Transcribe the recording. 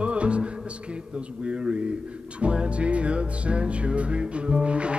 Escape those weary 20th century blues.